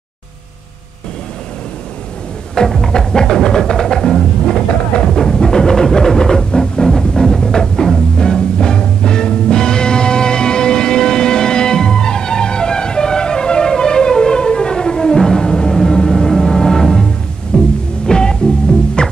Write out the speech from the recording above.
(no speech)